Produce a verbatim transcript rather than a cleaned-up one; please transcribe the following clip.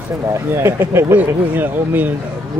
Didn't they? Yeah. Well, we, we, you know, I mean,